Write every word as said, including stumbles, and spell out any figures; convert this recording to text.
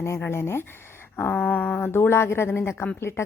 ಮನೆಗಳೇ. ಧೂಳಾಗಿರೋದ್ರಿಂದ ಕಂಪ್ಲೀಟಾಗಿ.